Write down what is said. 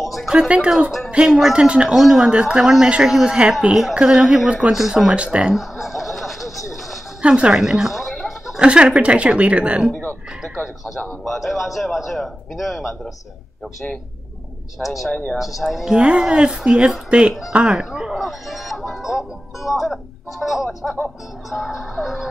But I think I was paying more attention to Onew on this because I wanted to make sure he was happy because I know he was going through so much then. I'm sorry, Minho. I was trying to protect your leader then. 우리가 그때까지 가지 않았나? 맞아요, 맞아요, 맞아요. 민호 형이 만들었어요. 역시 샤이니. 샤이니야. 샤이니야. Yes, yes, they are. 어? 차가워, 차가워.